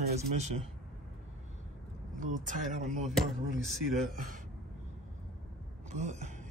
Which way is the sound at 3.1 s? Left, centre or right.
Centre.